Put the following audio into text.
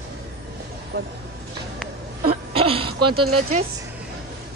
¿Cuántas leches?